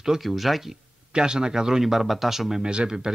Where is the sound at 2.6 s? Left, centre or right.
Right.